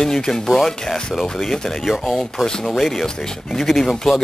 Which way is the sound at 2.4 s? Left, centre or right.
Centre.